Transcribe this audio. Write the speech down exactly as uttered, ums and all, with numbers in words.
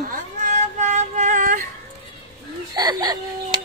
বাবা বাবা।